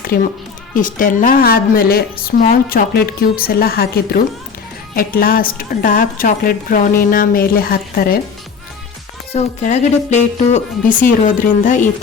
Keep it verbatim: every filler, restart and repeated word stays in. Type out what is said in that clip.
Cream. ಇಷ್ಟೆಲ್ಲ ಆದಮೇಲೆ small chocolate cubes ಎಲ್ಲ ಹಾಕಿದ್ರು. At last dark chocolate ಬ್ರೌನಿನ ಮೇಲೆ ಹಾಕ್ತಾರೆ. ಸೊ ಕೆಳಗಡೆ ಪ್ಲೇಟು ಬಿಸಿ ಇರೋದ್ರಿಂದ ಈ.